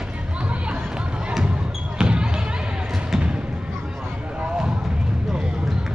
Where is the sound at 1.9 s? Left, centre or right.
Right.